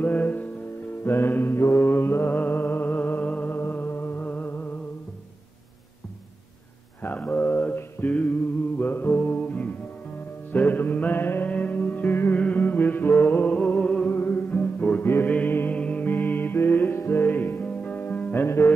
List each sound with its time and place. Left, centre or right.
0.0 s music: left
7.0 s a sound: left
10.5 s music: left
14.0 s music: left